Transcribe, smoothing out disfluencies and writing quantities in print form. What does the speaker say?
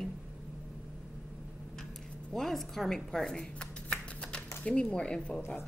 Why is karmic partner? Give me more info about